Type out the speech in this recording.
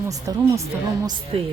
Старому старому стилі.